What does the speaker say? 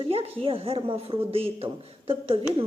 Черв'як є гермафродитом, тобто він